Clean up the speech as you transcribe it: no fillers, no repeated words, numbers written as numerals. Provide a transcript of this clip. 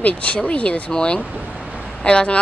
A bit chilly here this morning. Hey guys, I'm